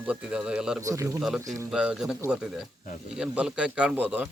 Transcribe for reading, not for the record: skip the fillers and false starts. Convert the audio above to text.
ಗೊತ್ತಿದೆ, ಅದು ಎಲ್ಲರಿಗೂ ಗೊತ್ತಿದೆ, ತಾಲೂಕಿಂದ ಜನಕ್ಕೂ ಗೊತ್ತಿದೆ. ಈಗೇನು ಬಲ್ಕಾಗಿ ಕಾಣ್ಬೋದು.